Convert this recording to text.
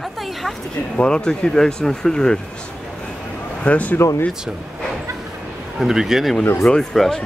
I thought you have to keep Why don't they keep eggs in refrigerators? I guess you don't need to. In the beginning when they're really fresh.